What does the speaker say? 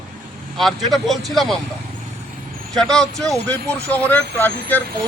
আর যেটা বলছিলাম আমরা, সেটা হচ্ছে উদয়পুর শহরের ট্রাফিকের।